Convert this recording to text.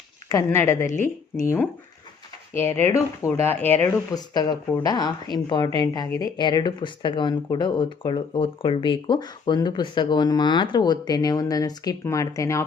ಕನ್ನಡದಲ್ಲಿ ನೀವು ಎರಡು ಪುಸ್ತಕ ಕೂಡ ಇಂಪಾರ್ಟೆಂಟ್ ಆಗಿದೆ. ಎರಡು ಪುಸ್ತಕವನ್ನು ಕೂಡ ಓದ್ಕೊಳ್ಬೇಕು. ಒಂದು ಪುಸ್ತಕವನ್ನು ಮಾತ್ರ ಓದ್ತೇನೆ, ಒಂದನ್ನು ಸ್ಕಿಪ್ ಮಾಡ್ತೇನೆ.